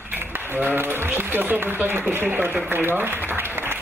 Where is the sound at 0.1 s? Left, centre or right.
Right.